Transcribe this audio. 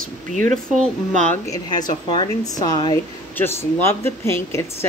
Beautiful mug. It has a heart inside. Just love the pink. It says